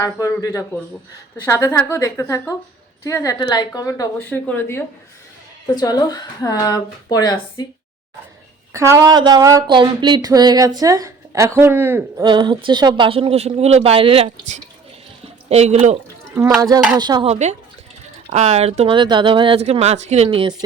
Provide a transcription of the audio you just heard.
তারপর রুটিটা করব। তো সাথে থাকো, দেখতে থাকো, ঠিক আছে? একটা লাইক কমেন্ট অবশ্যই করে দিও। তো চলো পরে আসছি। খাওয়া দাওয়া কমপ্লিট হয়ে গেছে। এখন হচ্ছে সব বাসন কোসনগুলো বাইরে রাখছি, এইগুলো মাজা ঘষা হবে। আর তোমাদের দাদাভাই আজকে মাছ কিনে নিয়ে এসেছে।